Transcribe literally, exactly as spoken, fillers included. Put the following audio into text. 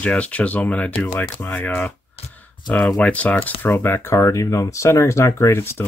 Jazz Chisholm, and I do like my uh, uh, White Sox throwback card. Even though the centering's not great, it's still